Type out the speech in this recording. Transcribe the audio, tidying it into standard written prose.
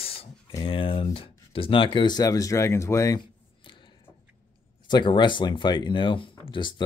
And does not go Savage Dragon's way. It's like a wrestling fight, you know? Just